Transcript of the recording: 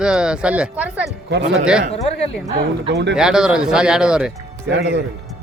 Salle ಮತ್ತೆ ಎರಡು ಅದಾವ್ರಿ ಸಾಲ, ಎರಡು ಅದಾವ್ರಿ.